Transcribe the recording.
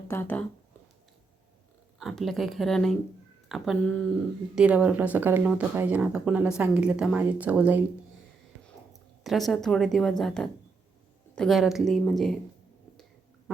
तर आता आपलं काही खरं नाही, आपण दिराबरोबर असं करायला नव्हतं पाहिजे ना, आता कुणाला सांगितलं तर माझी चव जाईल. तर असं थोडे दिवस जातात. तर घरातली म्हणजे.